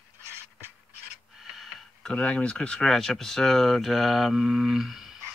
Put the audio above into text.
Go to Alchemy's Quick Scratch episode.